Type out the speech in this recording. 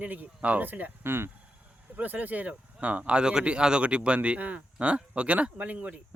ఇప్పుడు సెలవు చేయలేవు. అదొకటి ఇబ్బంది. ఓకేనా? మళ్ళీ ఇంకోటి.